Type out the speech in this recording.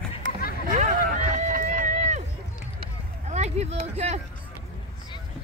I like people who cook.